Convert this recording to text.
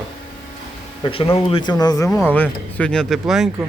Так що на вулиці у нас зима, але сьогодні тепленько.